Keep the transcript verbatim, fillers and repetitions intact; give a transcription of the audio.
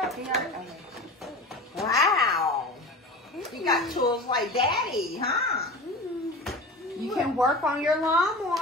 Wow. You got tools like Daddy, huh? You can work on your lawnmower.